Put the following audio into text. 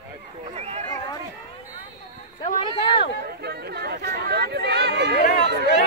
Go, Artie, go!